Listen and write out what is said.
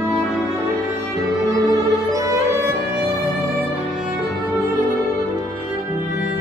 (no speech)